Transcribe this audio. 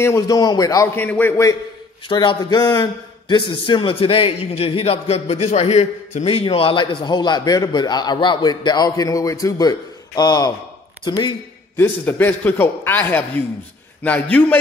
Was doing with All Candy Wet Wet, straight out the gun. This is similar to that. You can just hit out the gun, but this right here, to me, you know, I like this a whole lot better, but I rock with the All Candy Wet Wet too. But to me, this is the best clear coat I have used. Now, you may